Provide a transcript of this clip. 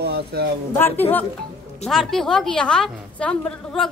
भर्ती हो गया है से हम।